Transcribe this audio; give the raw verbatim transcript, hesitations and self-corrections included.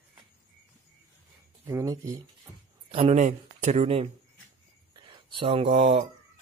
Ngene iki. Anune, jerune. Sangka.